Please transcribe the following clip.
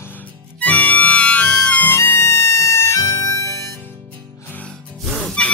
(no speech)